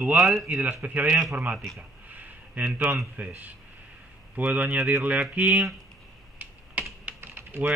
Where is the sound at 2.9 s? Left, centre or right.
Right.